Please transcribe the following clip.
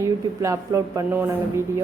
யூடியூப்பில் அப்லோட் பண்ணுவோம் நாங்கள் வீடியோ.